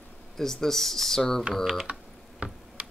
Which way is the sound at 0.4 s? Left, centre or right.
Centre.